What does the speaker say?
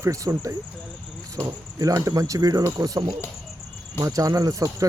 Benefits ఉంటాయి. So ఇలాంటి మంచి వీడియోల కోసము మా ఛానల్ని సబ్స్క్రైబ్.